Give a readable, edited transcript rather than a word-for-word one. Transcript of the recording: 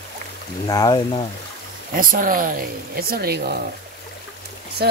Nada de nada. Eso, Rodri, eso, Rigo. Eso.